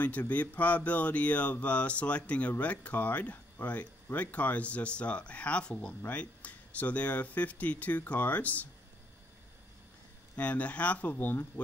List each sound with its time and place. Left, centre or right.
0.0 s speech: left
10.3 s speech: left